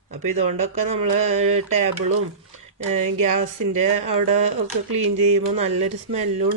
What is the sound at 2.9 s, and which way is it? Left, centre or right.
Speech, centre.